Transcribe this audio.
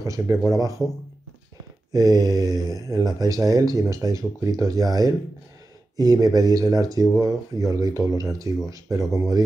Siempre por abajo, enlazáis a él si no estáis suscritos ya a él y me pedís el archivo y os doy todos los archivos. Pero como digo,